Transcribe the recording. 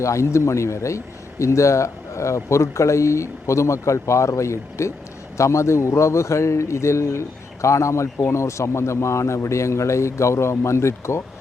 5 மணி வரை இந்த பொருட்களை பொதுமக்கள் பார்வையிட்டு தமது உறவுகள் இதில் காணாமல் போனோர் சம்பந்தமான விடயங்களை கௌரவ மன்றிற்கோ.